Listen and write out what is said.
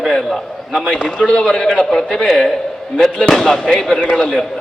ಅಲ್ಲ. ನಮ್ಮ ಹಿಂದುಳಿದ ವರ್ಗಗಳ ಪ್ರತಿಭೆ ಮೆದ್ಲಲ್ಲಿಲ್ಲ, ಕೈ ಬೆರಳುಗಳಲ್ಲಿ ಇರ್ತದೆ.